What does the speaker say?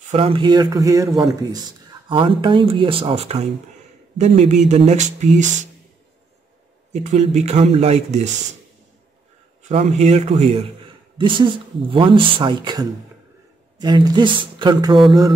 From here to here, one piece, on time vs off time. Then maybe the next piece, it will become like this, from here to here. This is one cycle, and this controller.